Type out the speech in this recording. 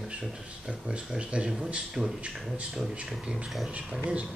Что-то такое скажешь, даже вот столечко, ты им скажешь, полезно.